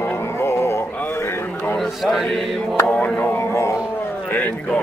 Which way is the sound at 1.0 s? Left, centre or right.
Left.